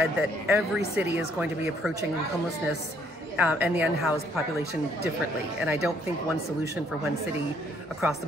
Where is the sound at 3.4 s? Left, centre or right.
Centre.